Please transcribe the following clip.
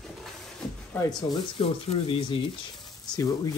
All right, so let's go through these each, see what we